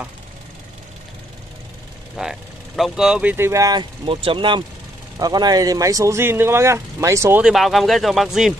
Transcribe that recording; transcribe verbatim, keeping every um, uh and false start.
Đấy, động cơ vê tê vê i một chấm năm. Và con này thì máy số zin nữa các bác nhá. Máy số thì báo cam kết cho bác zin.